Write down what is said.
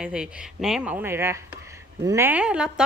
Thì né mẫu này ra, né laptop.